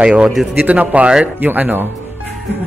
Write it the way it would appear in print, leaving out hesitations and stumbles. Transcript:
Ay, oh, dito na part, yung ano.